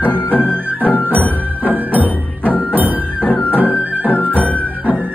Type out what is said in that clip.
(no speech)